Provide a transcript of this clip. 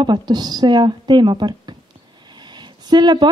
Vabadussõja teemapark. Selle.